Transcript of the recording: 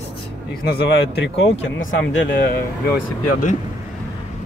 Их называют триколки, но на самом деле велосипеды.